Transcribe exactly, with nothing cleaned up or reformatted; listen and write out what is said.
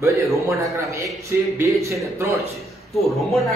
બરાબર? રોમન આંકડામાં એક છે, બે છે ને ત્રણ છે. તો રોમન.